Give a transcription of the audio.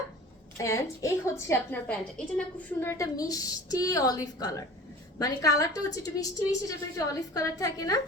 And এই হচ্ছে আপনার প্যান্ট। এটা না খুব সুন্দর একটা মিষ্টি অলিভ কালার, মানে কালারটা হচ্ছে একটু মিষ্টি মিষ্টি টাইপের একটা অলিভ কালার থাকে না।